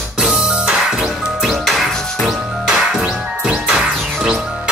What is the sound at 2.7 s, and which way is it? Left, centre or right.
Music, centre.